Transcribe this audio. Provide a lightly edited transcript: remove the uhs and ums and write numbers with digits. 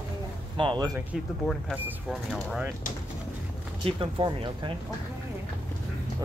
Mom, listen, keep the boarding passes for me, alright? Keep them for me, okay? Okay.